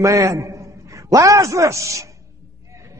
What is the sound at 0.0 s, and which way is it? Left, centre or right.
A man's voice, right.